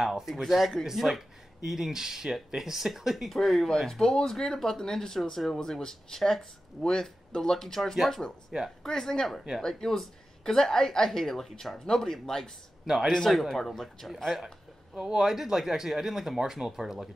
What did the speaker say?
Mouth. Exactly. Which is like eating shit, basically. Pretty much. But what was great about the Ninja Turtle cereal was it was Chex with the Lucky Charms marshmallows. Yeah. Greatest thing ever. Yeah. Like, it was... Because I hated Lucky Charms. Nobody likes No, I didn't like part of Lucky Charms. I did like, actually, I didn't like the marshmallow part of Lucky